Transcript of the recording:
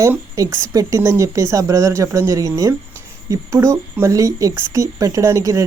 Time eggs పెట్టిందని చెప్పేసి ఆ బ్రదర్ చెప్పడం జరిగింది. ఇప్పుడు మళ్ళీ ఎగ్స్కి పెట్టడానికి.